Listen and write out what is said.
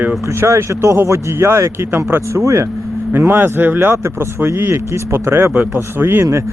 Включаючи того водія, який там працює, він має заявляти про свої якісь потреби, про свої.